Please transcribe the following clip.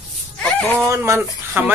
অকণমান।